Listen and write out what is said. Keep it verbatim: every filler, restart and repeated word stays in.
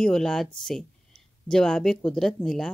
औलाद से जवाब कुदरत मिला।